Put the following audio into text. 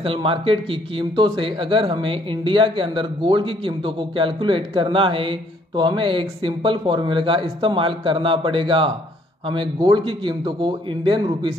Market की कीमतों से अगर हमें इंडिया के अंदर गोल्ड की कीमतों को कैलकुलेट करना है तो हमें एक सिंपल फॉर्मूले का इस्तेमाल करना पड़ेगा। हमें गोल्ड की कीमतों को इंडियन रुपीस।